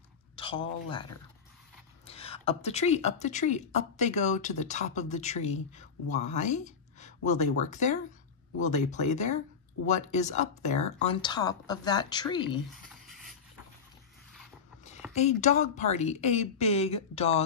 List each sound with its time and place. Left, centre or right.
0.4 s speech: centre
2.0 s speech: centre
12.8 s rub: centre
15.1 s speech: left